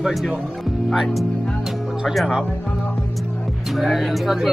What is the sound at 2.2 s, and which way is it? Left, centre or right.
Speech, centre.